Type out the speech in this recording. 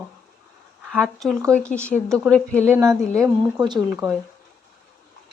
হাত চুলকোয় কি সেদ্ধ করে ফেলে না দিলে মুখও চুলকোয়।